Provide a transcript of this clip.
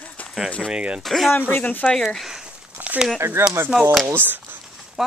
Alright, give me again. Now I'm breathing fire. Breathing I grabbed my smoke. balls.